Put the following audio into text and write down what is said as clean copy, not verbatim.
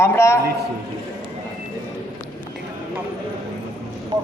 আমরা।